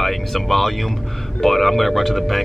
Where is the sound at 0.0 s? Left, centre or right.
Centre.